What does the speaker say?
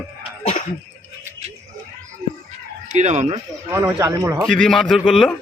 কি নাম আপনার? আমার নাম হচ্ছে আলিমুল হক। কি দিয়ে মারধর করলো?